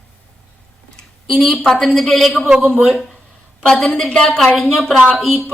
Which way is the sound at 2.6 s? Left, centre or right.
Right.